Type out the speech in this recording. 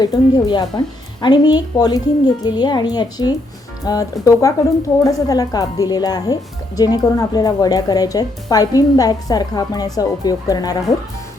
फेटून घेऊया आपण. आणि मी एक पॉलिथिन घेतलेली आहे आणि याची टोकाकडून थोडंसं त्याला काप दिलेला आहे, जेणेकरून आपल्याला वड्या करायच्या आहेत. पायपिंग बॅगसारखा आपण याचा उपयोग करणार आहोत.